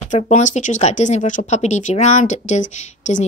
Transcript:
For bonus features, got Disney Virtual Puppy DVD-ROM, Disney.